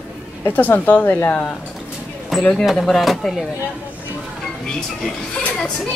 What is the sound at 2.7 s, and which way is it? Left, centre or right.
Speech, centre.